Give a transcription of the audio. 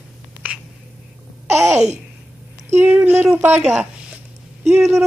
Hey, you little bugger. You little